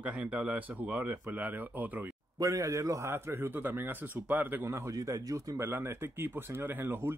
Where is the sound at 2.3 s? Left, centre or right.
Right.